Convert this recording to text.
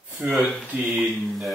Für den